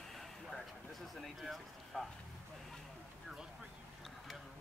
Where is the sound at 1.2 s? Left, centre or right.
Centre.